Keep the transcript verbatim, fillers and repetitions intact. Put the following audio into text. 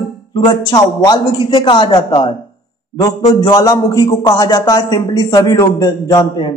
सुरक्षा वाल्व किसे कहा जाता है? दोस्तों ज्वालामुखी को कहा जाता है, सिंपली सभी लोग जानते हैं।